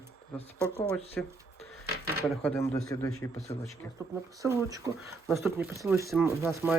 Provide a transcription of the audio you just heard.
Розпаковочці. І переходимо до слідуючої посилочки. Наступну посилочку. В наступній посилочці у нас має.